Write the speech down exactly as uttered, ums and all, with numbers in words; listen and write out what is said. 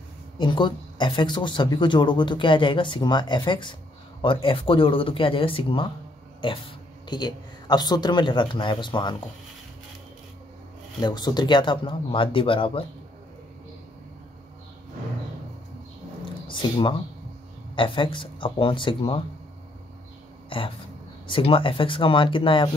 इनको F x को सभी को जोड़ोगे तो क्या आ जाएगा sigma F x, और एफ को जोड़ोगे तो क्या आ जाएगा सिग्मा एफ, ठीक है। अब सूत्र में रखना है बस मान को। देखो सूत्र क्या था अपना, माध्य बराबर sigma F X upon sigma F. Sigma F X का मान कितना है अपना?